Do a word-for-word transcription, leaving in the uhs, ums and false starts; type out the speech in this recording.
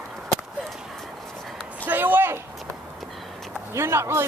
Stay away! You're not really.